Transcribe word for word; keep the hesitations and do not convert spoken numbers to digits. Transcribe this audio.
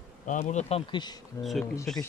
Daha burada tam kış e, Sökmemişiz. sıkış.